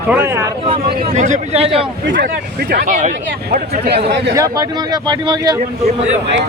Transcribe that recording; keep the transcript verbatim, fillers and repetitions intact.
पीछे पीछे आ जाओ. या पाठीमागे, या पाठीमागे या.